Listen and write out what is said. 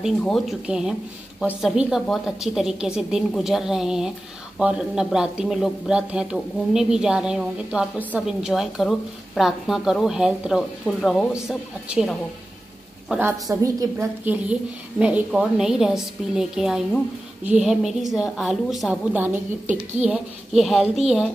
दिन हो चुके हैं और सभी का बहुत अच्छी तरीके से दिन गुजर रहे हैं। और नवरात्रि में लोग व्रत हैं तो घूमने भी जा रहे होंगे, तो आप लोग सब एंजॉय करो, प्रार्थना करो, हेल्थ फुल रहो, सब अच्छे रहो। और आप सभी के व्रत के लिए मैं एक और नई रेसिपी लेके आई हूँ। ये है मेरी आलू साबूदाने की टिक्की है। ये हेल्दी है।